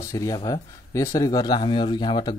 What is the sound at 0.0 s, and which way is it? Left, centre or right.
Speech, centre.